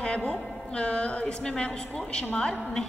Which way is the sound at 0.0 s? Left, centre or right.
Left.